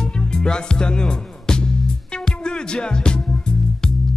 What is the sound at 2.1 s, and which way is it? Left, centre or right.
Music, left.